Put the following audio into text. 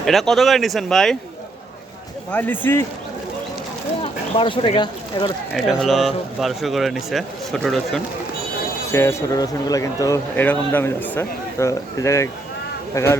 এটা কত করে নিছেন ভাই? ভাই লিসি 1200 টাকা। 11। এটা হলো 1200 করে নিছে ছোট রসুন। সে ছোট রসুনগুলো কিন্তু এরকম দামে যাচ্ছে। তো এই জায়গায় টাকা।